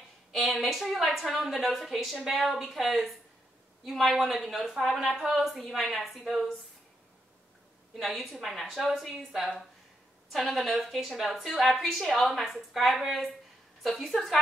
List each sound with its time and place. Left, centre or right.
0.3 s a woman's voice: centre
7.9 s a woman's voice: centre